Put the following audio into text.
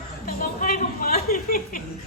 จะร้องไห้ทำไม